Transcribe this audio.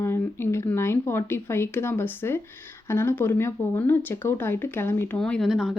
எங்களுக்கு 9:45க்கு தான் பஸ்ஸு. அதனால் பொறுமையாக போகணும்னு செக் அவுட் ஆகிட்டு கிளம்பிட்டோம். இது வந்து.